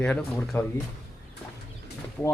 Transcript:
હેડો બોર ખાઈએ.